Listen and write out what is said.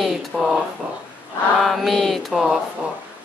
陀佛，阿弥陀佛。